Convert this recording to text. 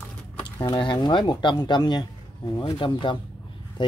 Hàng này hàng mới 100% nha, hàng mới 100%. Thì.